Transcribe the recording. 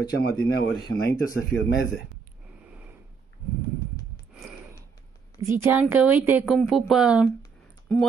Făceam adineauri, înainte să filmeze. Ziceam că uite cum pupă.